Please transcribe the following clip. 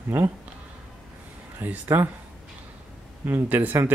¿No? Ahí está. Muy interesante.